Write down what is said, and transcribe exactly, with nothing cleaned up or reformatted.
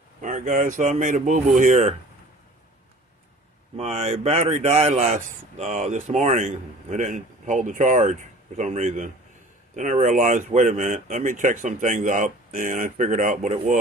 Alright guys, so I made a boo-boo here. My battery died last uh, this morning. I didn't hold the charge for some reason. Then I realized, wait a minute, let me check some things out, and I figured out what it was.